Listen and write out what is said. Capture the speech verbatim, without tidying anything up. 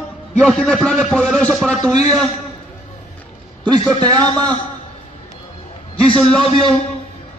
Dios tiene planes poderosos para tu vida. Cristo te ama. Jesus love you.